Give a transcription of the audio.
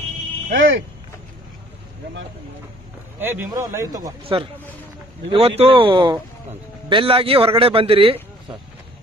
Sir, ಇವತ್ತು ಬೆಲ್ಲಾಗಿ ಹೊರಗಡೆ ಬಂದಿರಿ.